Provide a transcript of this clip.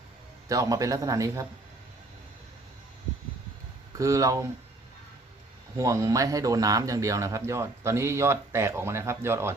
จะออกมาเป็นลักษณะนี้ครับ คือเรา ห่วงไม่ให้โดนน้ำอย่างเดียวนะครับ ยอดตอนนี้ยอดแตกออกมานะครับ ยอดอ่อน